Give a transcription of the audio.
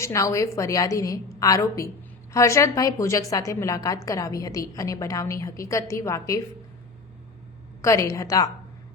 નાઓએ ફરિયાદીને આરોપી હર્ષદભાઈ ભોજક સાથે મુલાકાત કરાવી હતી અને બનાવની હકીકતથી વાકેફ કરેલ હતા.